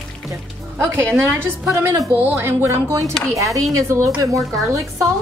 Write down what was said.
Okay, and then I just put them in a bowl, and what I'm going to be adding is a little bit more garlic salt.